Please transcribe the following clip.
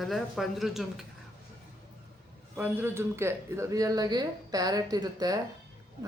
ಆಮೇಲೆ ಪಂಜ್ರು ಜುಮ್ಕೆ, ಪಂಜ್ರು ಜುಮ್ಕೆ ಇದು ರಿಯಲ್ಲಾಗಿ ಪ್ಯಾರೆಟ್ ಇರುತ್ತೆ.